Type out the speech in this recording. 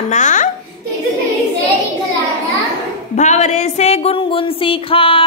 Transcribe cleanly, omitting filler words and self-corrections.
तितली से इकलाना, भंवरे से गुनगुन सीखा।